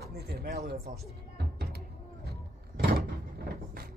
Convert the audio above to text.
Need to metal it first.